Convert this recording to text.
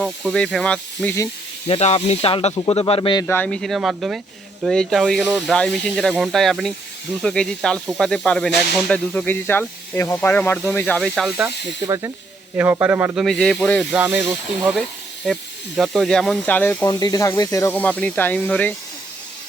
খুবই famous machine, যেটা আপনি চালটা শুকোতে পারবেন এই ড্রাই মেশিনের মাধ্যমে। তো এইটা হয়ে গেল ড্রাই মেশিন, যেটা ঘন্টায় আপনি 200 কেজি চাল শুকাতে পারবেন। এক ঘন্টায় 200 কেজি চাল এই হপারের মাধ্যমে যাবে চালটা, দেখতে পাচ্ছেন। এই হপারের মাধ্যমে যেয়ে পরে ড্রামে রোস্টিং হবে। যত যেমন চালের কোয়ান্টিটি থাকবে সেরকম আপনি টাইম ধরে।